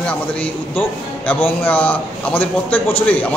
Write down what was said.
আমাদের এই উদ্যোগ এবং আমাদের প্রত্যেক বছরেই।